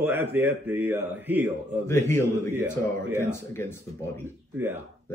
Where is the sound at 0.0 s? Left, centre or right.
Centre.